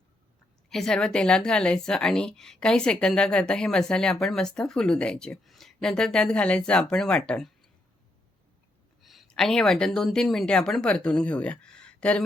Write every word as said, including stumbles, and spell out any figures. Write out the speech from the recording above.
हे सर्व तेलात घालायचं आणि काही सेकंदाकरता हे मसाले आपण मस्त फुलू द्यायचे. नंतर त्यात घालायचं आपण वाटण आणि हे वाटण दोन तीन मिनटे आपण परतून घेऊया. तर.